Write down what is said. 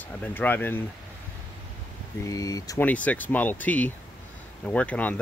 I've been driving the 26 Model T and working on